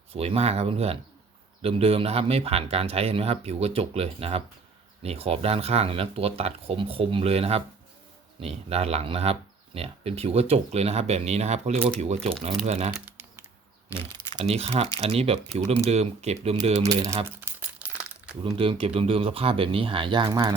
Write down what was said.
สวยมากครับเพื่อนๆเดิมๆนะครับ ไม่ผ่านการใช้เห็นไหมครับ ผิวกระจกเลยนะครับ นี่ขอบด้านข้างเห็นไหมตัวตัดคมๆเลยนะครับ นี่ด้านหลังนะครับ เนี่ยเป็นผิวกระจกเลยนะครับ แบบนี้นะครับเขาเรียกว่าผิวกระจกนะเพื่อนๆนะ นี่อันนี้ค่ะอันนี้แบบผิวเดิมๆเก็บเดิมๆเลยนะครับ ผิวเดิมๆเก็บเดิมๆสภาพแบบนี้หายากมาก